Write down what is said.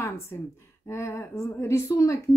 Рисунок.